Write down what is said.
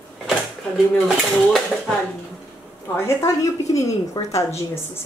Cadê o meu outro retalhinho? Ó, é retalhinho pequenininho, cortadinho assim.